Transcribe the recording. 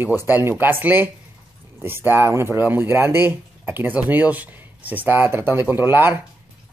Digo, está el Newcastle, está una enfermedad muy grande. Aquí en Estados Unidos se está tratando de controlar.